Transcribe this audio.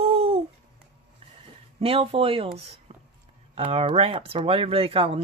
Nail foils. Or wraps, or whatever they call them.